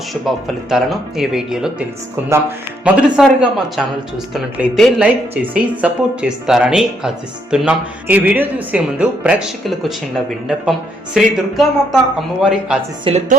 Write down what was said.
శుభ ఫలితాలను ఈ వీడియోలో తెలుసుకుందాం. మొదటిసారిగా మా ఛానల్ చూస్తున్నట్లయితే లైక్ చేసి సపోర్ట్ చేస్తారని ఆశిస్తున్నాం. ఈ వీడియో చూసే ముందు ప్రేక్షకులకు చిన్న విన్నపం. శ్రీ దుర్గామాత అమ్మవారి ఆశీస్సులతో